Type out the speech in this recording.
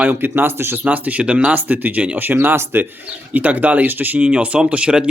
Mają 15, 16, 17 tydzień, 18 i tak dalej, jeszcze się nie niosą, to średnio.